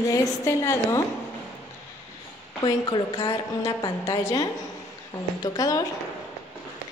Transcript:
De este lado pueden colocar una pantalla o un tocador.